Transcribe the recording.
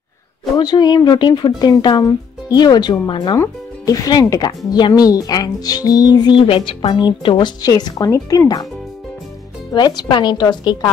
రోజు ఏం routine food తింటాం? ఈరోజు మనం డిఫరెంట్గా yummy and cheesy veg paneer toast చేసుకొని తిందాం. వెజ్ పనీర్ టోస్ట్కి.